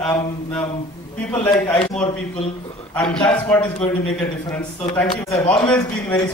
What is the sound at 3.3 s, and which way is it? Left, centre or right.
A man's voice, centre.